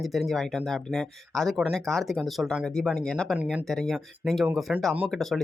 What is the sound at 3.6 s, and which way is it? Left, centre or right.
Speech, centre.